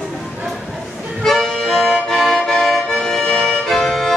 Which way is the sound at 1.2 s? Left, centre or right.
Centre.